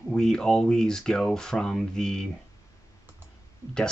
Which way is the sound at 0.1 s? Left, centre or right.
Centre.